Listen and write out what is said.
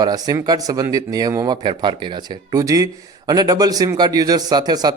દ્વારા sim card સંબંધિત નિયમોમાં ફેરફાર કર્યા છે. 2G અને double sim card users સાથે સાથે.